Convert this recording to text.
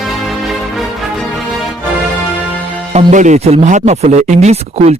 Ambad येथील Mahatma Phule English school.